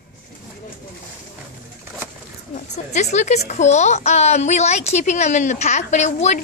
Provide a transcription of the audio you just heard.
This look is cool. We like keeping them in the pack, but it would